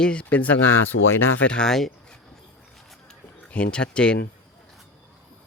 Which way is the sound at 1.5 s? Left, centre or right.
Centre.